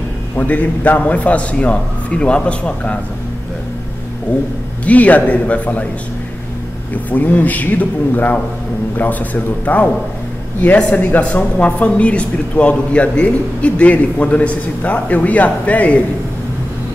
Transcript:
Quando ele dá a mão e fala assim, ó, filho, abra sua casa. Ou o guia dele vai falar isso. Eu fui ungido por um grau sacerdotal, e essa ligação com a família espiritual do guia dele e dele, quando eu necessitar, eu ia até ele.